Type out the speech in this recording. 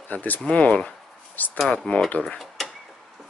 And the small start motor.